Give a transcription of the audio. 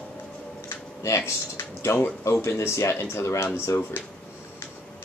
Next, don't open this yet until the round is over.